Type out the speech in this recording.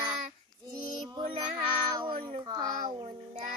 জিমুন হাউন খাউন।